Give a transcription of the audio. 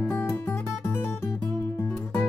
(no speech)